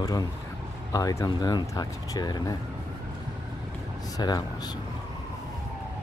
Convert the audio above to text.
Nur'un, aydınlığın takipçilerine selam olsun.